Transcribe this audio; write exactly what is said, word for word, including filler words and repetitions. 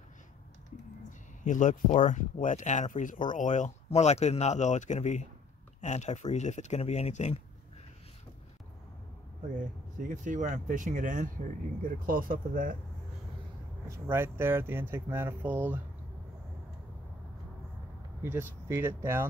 You look for wet antifreeze or oil. More likely than not, though, it's gonna be antifreeze if it's gonna be anything. Okay, so you can see where I'm fishing it in. Here, you can get a close-up of that. It's right there at the intake manifold. You just feed it down.